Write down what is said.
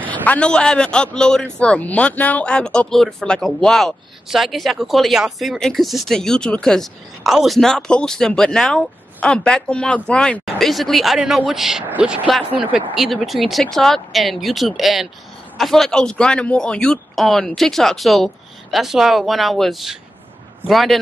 I know I haven't uploaded for a month now. I haven't uploaded for like a while. So I guess I could call it y'all favorite inconsistent YouTuber because I was not posting, but now I'm back on my grind. Basically, I didn't know which platform to pick, either between TikTok and YouTube, and I feel like I was grinding more on TikTok, so that's why when I was grinding.